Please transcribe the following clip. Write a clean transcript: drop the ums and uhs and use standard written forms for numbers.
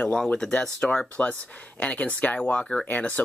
Along with the Death Star, plus Anakin Skywalker and Ahsoka.